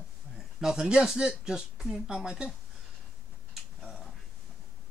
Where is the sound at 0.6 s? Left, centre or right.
Centre.